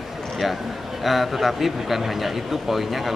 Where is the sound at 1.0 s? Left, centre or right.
Centre.